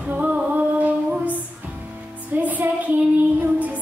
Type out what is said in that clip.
Close. Split second and you just.